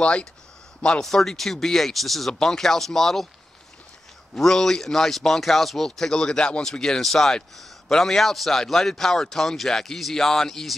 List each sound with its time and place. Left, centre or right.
0.0 s speech: left
1.0 s a man's voice: centre
4.4 s a man's voice: centre